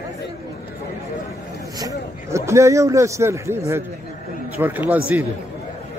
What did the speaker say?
الثنايا ولا سنان الحليب هادو؟ تبارك الله زينة.